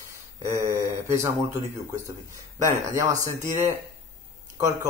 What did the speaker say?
Pesa molto di più questo qui. Bene, andiamo a sentire qualcosa.